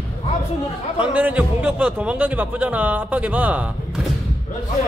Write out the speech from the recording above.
상대는 이제 공격보다 도망가기 바쁘잖아. 압박해봐. 그렇지.